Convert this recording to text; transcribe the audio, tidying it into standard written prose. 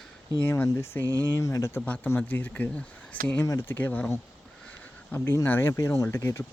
ஏன் வந்து சேம் இடத்த பார்த்த மாதிரி இருக்குது, சேம் இடத்துக்கே வரோம் அப்படின்னு நிறைய பேர் உங்கள்கிட்ட.